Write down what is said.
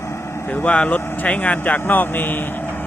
ถือว่ารถใช้งานจากนอกนี่